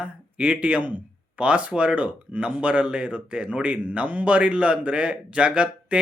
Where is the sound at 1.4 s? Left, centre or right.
Right.